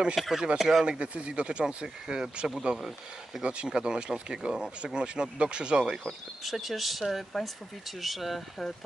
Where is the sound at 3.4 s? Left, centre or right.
Right.